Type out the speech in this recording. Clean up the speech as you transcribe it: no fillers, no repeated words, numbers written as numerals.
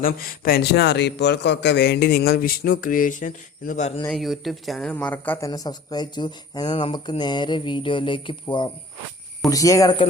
Pension അറിയിപ്പുകൾക്കൊക്കെ വേണ്ടി നിങ്ങൾ Vishnu creation എന്ന് പറഞ്ഞ യൂട്യൂബ് ചാനൽ മറക്കാതെ തന്നെ സബ്സ്ക്രൈബ് ചെയ്യൂ. എന്നാൽ നമുക്ക് നേരെ വീഡിയോയിലേക്ക് പോവാം. കുടിശ്ശിക കിടക്കുന്ന.